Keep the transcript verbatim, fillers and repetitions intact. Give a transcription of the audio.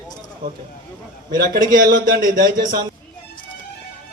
Okay, మీరు ఎక్కడికి వెళ్ళొద్దండి దయచేసి.